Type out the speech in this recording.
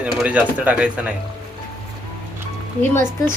त्यामुळे जास्त टाकायचं नाही. ही मस्त.